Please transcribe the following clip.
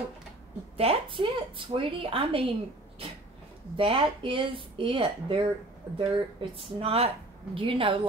That's it, sweetie. I mean, that is it. It's not, you know,